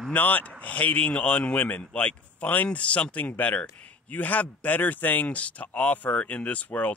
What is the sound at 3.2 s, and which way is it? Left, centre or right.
A man's voice, left.